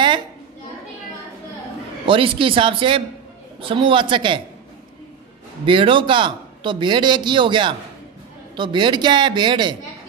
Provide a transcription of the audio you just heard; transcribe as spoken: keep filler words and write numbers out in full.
है और इसके हिसाब से समूहवाचक है। भेड़ों का, तो भेड़ एक ही हो गया, तो भेड़ क्या है? भेड़।